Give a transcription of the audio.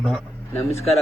ನಮಸ್ಕಾರ.